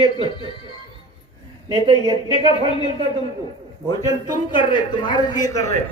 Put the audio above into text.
नहीं तो यज्ञ का फल मिलता तुमको। भोजन तुम कर रहे, तुम्हारे लिए कर रहे।